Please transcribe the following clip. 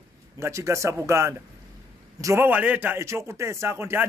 nga kigasa Buganda, nti oba waleeta ekyokuteesaako nti.